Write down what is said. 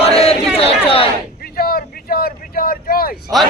বিচার চাই। বিচার, বিচার, বিচার চাই।